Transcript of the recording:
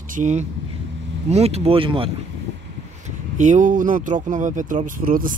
Muito boa de morar. Eu não troco Nova Petrópolis por outra.